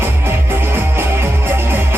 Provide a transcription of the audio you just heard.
(no speech)